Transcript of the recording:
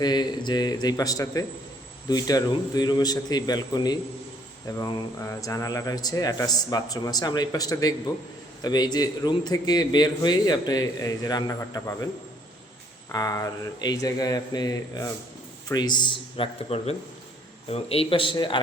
যেই পাশটাতে দুইটা রুম, দুই রুমের সাথেই ব্যালকনি এবং জানালা রয়েছে, অ্যাটাচ বাথরুম আছে। আমরা এই পাশটা দেখব। তবে এই যে রুম থেকে বের হয়েই আপনি এই যে রান্নাঘরটা পাবেন। আর এই জায়গায় আপনি ফ্রিজ রাখতে পারবেন এবং এই পাশে।